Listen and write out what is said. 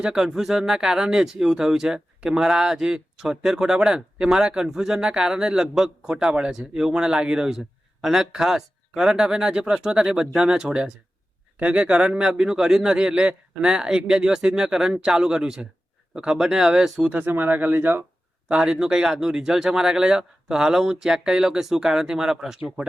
છે. કન્ફ્યુઝનના કારણે જ એવું થયું છે કે મારા જે 76 ખોટા પડ્યા ને, એ મારા કન્ફ્યુઝનના કારણે જ લગભગ ખોટા પડ્યા છે એવું મને લાગી રહ્યું છે. અને ખાસ કરંટ અફેરના જે પ્રશ્નો હતા ને, એ બધા મેં છોડ્યા છે, કેમ કે કરંટ મેં અભીનું કર્યું જ નથી એટલે. અને એક બે દિવસથી જ મેં કરંટ ચાલુ કર્યું છે, તો ખબર નહીં હવે શું થશે મારા કલેજાઓ. તો આ રીતનું કંઈક આજનું રિઝલ્ટ છે મારા કલેજાઓ. તો હાલો, હું ચેક કરી લઉં કે શું કારણથી મારા પ્રશ્નો ખોટા.